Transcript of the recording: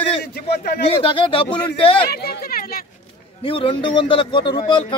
నీ దగ్గర డబ్బులుంటే నీవు 200 కోట్ల రూపాయలు.